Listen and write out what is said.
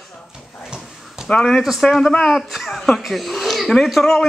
Well, you need to stay on the mat. Okay. You need to roll.